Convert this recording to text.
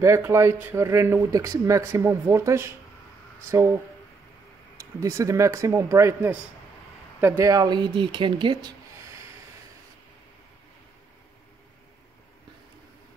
Backlight run with the maximum voltage. So this is the maximum brightness that the LED can get.